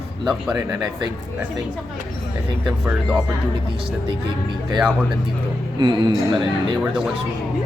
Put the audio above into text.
Love pa rin, and I thank them for the opportunities that they gave me. Kaya ako nandito. Pa rin. They were the ones who